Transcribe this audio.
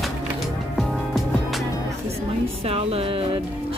This is my salad.